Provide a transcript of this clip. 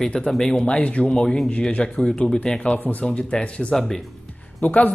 Feita também, ou mais de uma hoje em dia, já que o YouTube tem aquela função de testes AB. No caso